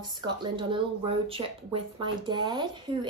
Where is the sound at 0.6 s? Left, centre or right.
Centre.